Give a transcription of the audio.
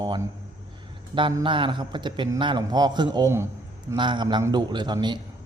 ร ด้านหน้านะครับก็จะเป็นหน้าหลวงพ่อครึ่งองค์ หน้ากำลังดุเลยตอนนี้